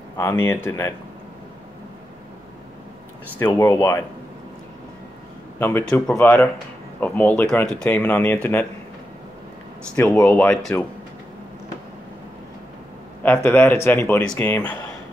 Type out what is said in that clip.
On the internet. Still worldwide. Number two provider of malt liquor entertainment on the internet. Still worldwide too. After that, it's anybody's game.